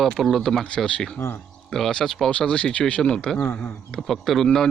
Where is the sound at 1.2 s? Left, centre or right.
Left.